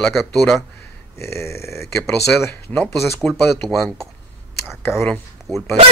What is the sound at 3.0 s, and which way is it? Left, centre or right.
Speech, centre.